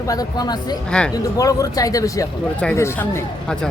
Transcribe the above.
বাজার কম আছে, কিন্তু বড় গরুর চাহিদা বেশি এখন গরুর চাহিদা বেশি। ঈদের সামনে। আচ্ছা।